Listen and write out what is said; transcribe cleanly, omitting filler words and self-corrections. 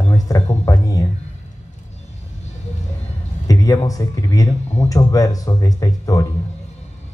Nuestra compañía, debíamos escribir muchos versos de esta historia.